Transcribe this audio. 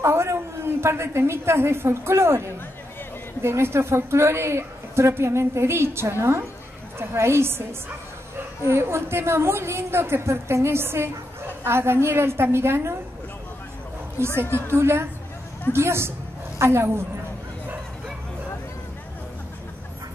Ahora un par de temitas de folclore, de nuestro folclore propiamente dicho, ¿no? Nuestras raíces. Un tema muy lindo que pertenece a Daniel Altamirano y se titula Dios a la una.